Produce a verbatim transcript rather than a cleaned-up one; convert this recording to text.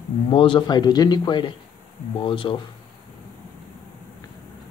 Moles of hydrogen required है, moles of.